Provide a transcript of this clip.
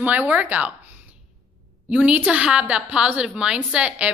My workout. You need to have that positive mindset.